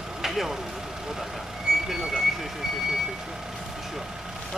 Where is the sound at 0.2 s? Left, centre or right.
Centre.